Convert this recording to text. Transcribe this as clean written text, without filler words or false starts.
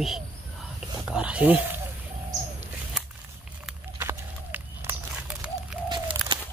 Kita ke arah sini.